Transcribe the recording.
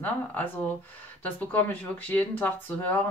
Ne? Also das bekomme ich wirklich jeden Tag zu hören.